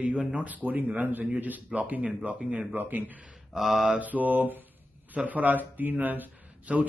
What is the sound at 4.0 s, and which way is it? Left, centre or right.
A man's voice, right.